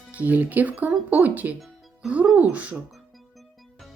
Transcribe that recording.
Скільки в компоті грушок?